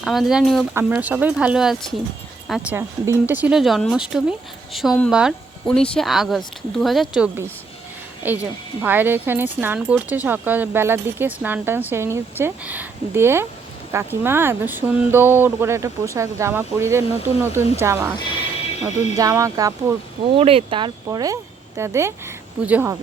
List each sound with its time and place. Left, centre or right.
0.0 s speech: centre
19.1 s speech: centre
20.3 s speech: right; by 23.0 s centre